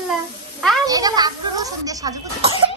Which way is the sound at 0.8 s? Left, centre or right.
Centre.